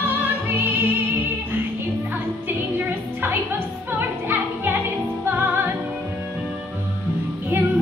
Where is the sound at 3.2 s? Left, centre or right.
Right.